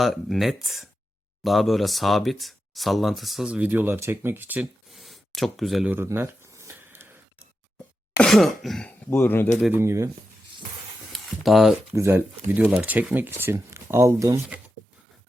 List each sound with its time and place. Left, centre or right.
0.0 s speech: centre
3.4 s speech: centre
4.9 s a sound: centre
6.0 s a sound: right
8.2 s speech: centre
9.0 s speech: left
9.7 s speech: right
11.1 s a sound: centre
11.9 s speech: right
12.5 s speech: centre; by 14.3 s right